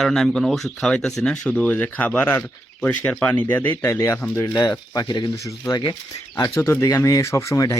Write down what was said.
কারণে আমি কোনো ওষুধ খাওয়াইতেছি না, শুধু ওই যে খাবার আর পরিষ্কার পানি দিয়ে দেই, তাইলে আলহামদুলিল্লাহ পাখিরা কিন্তু সুস্থ থাকে। আর চতুর্দিকে আমি সবসময়।